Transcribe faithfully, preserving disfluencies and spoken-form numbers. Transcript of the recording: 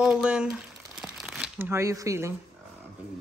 Swollen. How are you feeling?